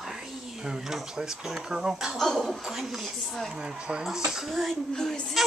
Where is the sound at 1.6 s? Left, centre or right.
Centre.